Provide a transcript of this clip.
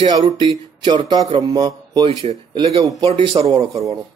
આવૃત્તિ ચડતા ક્રમમાં હોય છે, એટલે કે ઉપરથી સરવાળો કરવાનો.